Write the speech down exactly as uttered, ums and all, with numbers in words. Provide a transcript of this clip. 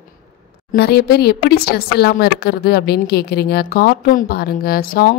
நிறைய பேர் எப்படி ஸ்ட்ரெஸ் இல்லாமல் இருக்கிறது அப்படின்னு கேட்குறீங்க. கார்ட்டூன் பாருங்கள், சாங்.